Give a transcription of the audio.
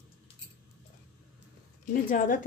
मैं ज़्यादा।